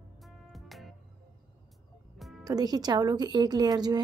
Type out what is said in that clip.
तो देखिए चावलों की एक लेयर जो है।